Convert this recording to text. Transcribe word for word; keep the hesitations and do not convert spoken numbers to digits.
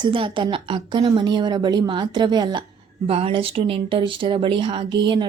ಸುಧಾ ತನ್ನ ಅಕ್ಕನ ಮನೆಯವರ ಬಳಿ ಮಾತ್ರವೇ ಅಲ್ಲ, ಬಹಳಷ್ಟು ನೆಂಟರಿಷ್ಟರ ಬಳಿ ಹಾಗೆಯೇ.